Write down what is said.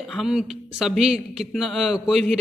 हम सभी कितना कोई भी।